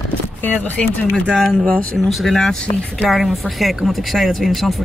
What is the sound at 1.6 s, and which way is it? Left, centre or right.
Speech, left.